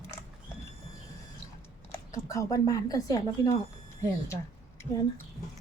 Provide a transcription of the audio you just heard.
กับข้าวบ้านๆ ก็แซ่บเนาะพี่น้อง แห้งจ้ะ แม่น